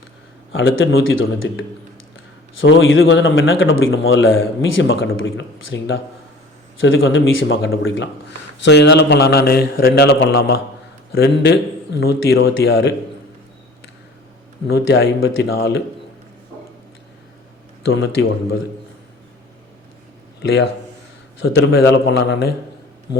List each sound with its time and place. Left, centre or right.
0.5 s a man's voice: left
14.7 s a man's voice: left
17.9 s a man's voice: left
21.4 s a man's voice: left